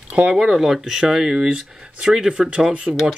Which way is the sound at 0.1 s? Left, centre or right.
Right.